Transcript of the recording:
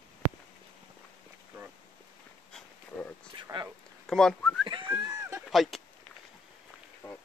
Frogs. Trout. Come on. Hike. Trout.